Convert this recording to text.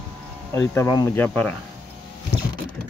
Ahorita vamos ya para